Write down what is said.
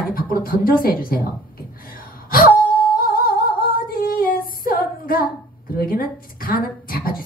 밖으로 던져서 해주세요. 이렇게. 어디에선가. 그리고 여기는 가는 잡아주세요.